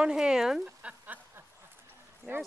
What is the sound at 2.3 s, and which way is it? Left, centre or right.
Speech, right.